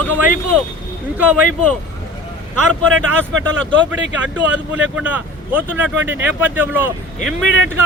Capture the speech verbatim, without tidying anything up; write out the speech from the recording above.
ఒకవైపు, ఇంకోవైపు corporate hospital దోపిడీకి అడ్డు అదుపు లేకుండా పోతున్నటువంటి నేపథ్యంలో ఇమ్మీడియట్ గా.